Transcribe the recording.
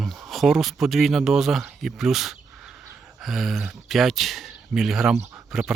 Хорус подвійна доза і плюс 5 мг препарату.